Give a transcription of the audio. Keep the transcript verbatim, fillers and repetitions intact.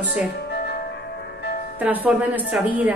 Ser. Transforme nuestra vida.